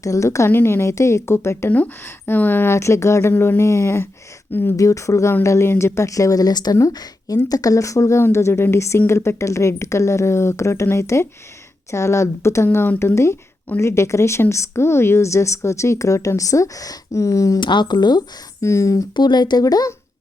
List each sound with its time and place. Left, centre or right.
0.0 s a woman's voice: left
1.7 s speech: left
2.7 s a woman's voice: left
4.8 s a woman's voice: left
17.6 s speech: left
18.6 s a woman's voice: left
19.1 s speech: left